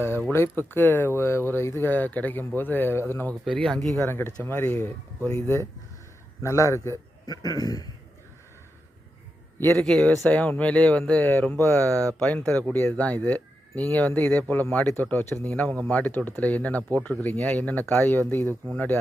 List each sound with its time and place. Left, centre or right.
0.3 s speech: left
3.4 s speech: centre
4.0 s a man's voice: left
7.3 s a man's voice: left
9.8 s speech: centre
10.2 s speech: centre
12.7 s speech: left